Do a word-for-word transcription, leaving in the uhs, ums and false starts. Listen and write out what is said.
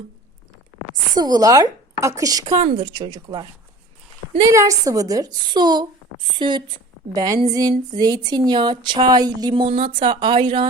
Sıvılar akışkandır çocuklar. Neler sıvıdır? Su, süt, benzin, zeytinyağı, çay, limonata, ayran.